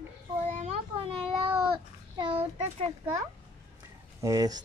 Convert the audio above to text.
¿Podemos poner la otra acá?